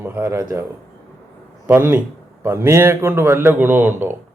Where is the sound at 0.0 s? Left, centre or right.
Right.